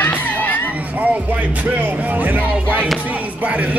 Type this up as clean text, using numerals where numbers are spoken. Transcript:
All white belt and all white jeans, body.